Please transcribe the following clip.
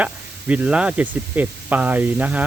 วิลล่า 71 ไปนะฮะ